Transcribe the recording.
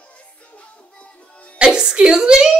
Excuse me?